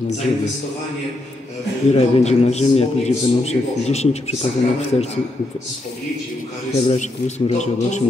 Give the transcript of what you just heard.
Na drzewie. I raj będzie na ziemi, jak ludzie będą się w 10 przykazaniach w sercu. Hebrajczyków 8 rozdział 8.